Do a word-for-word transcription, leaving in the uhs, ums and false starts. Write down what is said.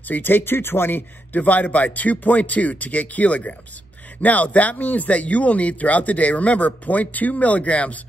So you take two twenty divided by two point two to get kilograms. Now, that means that you will need throughout the day, remember, zero point two milligrams.